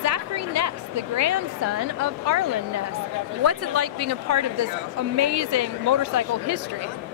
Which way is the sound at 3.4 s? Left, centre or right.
Right.